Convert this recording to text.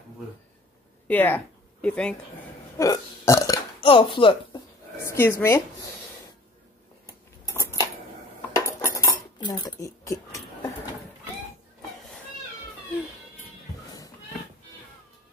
Yeah, you think? Oh, flip. Excuse me. Not to eat cake.